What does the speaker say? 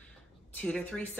2 to 3